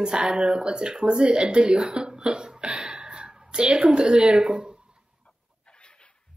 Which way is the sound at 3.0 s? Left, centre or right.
Right.